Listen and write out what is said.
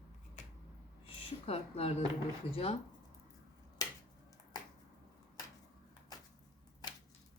Şu kartlarda da bakacağım.